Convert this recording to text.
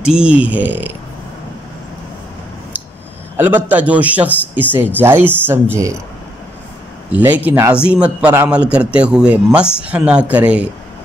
है। अलबत्ता जो शख्स इसे जायज़ समझे लेकिन अज़ीमत पर अमल करते हुए मसह ना करे।